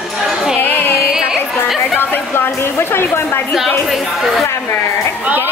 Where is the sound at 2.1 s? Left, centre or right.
Left.